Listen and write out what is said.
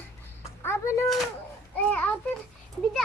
Abone ol, artık bir de.